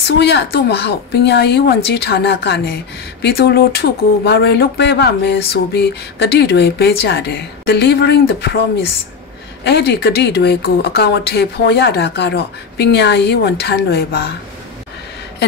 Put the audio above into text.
စိုးရသို့မဟုတ်ပညာရေးဝန်ကြီးဌာနကနေပြည်သူလူထုကိုဘာတွေလုပ်ပေးပါမယ်ဆိုပြီးကတိတွေပေးကြတယ်။ Delivering the promise အဲ့ဒီကတိတွေကိုအကောင်အထည်ဖော်ရတာကတော့ပညာရေးဝန်ထမ်းတွေပါ။